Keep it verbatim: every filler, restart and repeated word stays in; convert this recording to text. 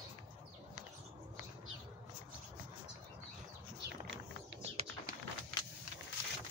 (no speech)